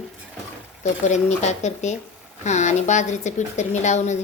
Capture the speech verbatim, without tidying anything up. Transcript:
तोपर्यंत मी काय करते, हां, आणि बाजरीचं पीठ तर मी लावूनच.